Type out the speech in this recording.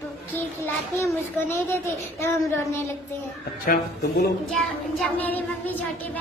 खीर खिलाती है, मुझको नहीं देती, तब हम रोने लगते हैं। अच्छा, तुम बोलो। जब मेरी मम्मी छोटी।